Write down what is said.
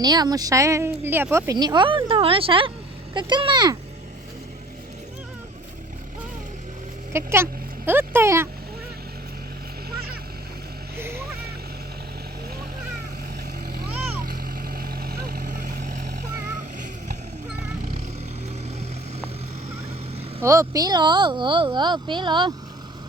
Neb mus saib liaj puag pem nej ub ntog na saib. Keeb keeb mas. Keeb keeb, wb teg na. Pib los, pib los.